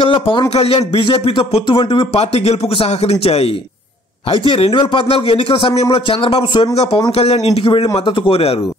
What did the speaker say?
పవన్ కళ్యాణ్ బీజేపీతో పొత్తు వంటివి పార్టీ గెలుపుకు సహకరించాయి. అయితే 2014 ఎన్నికల సమయంలో చంద్రబాబు స్వయంగా పవన్ కళ్యాణ్ ఇంటికి వెళ్లి మద్దతు కోరారు.